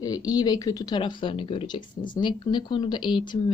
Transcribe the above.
İyi ve kötü taraflarını göreceksiniz. Ne konuda eğitim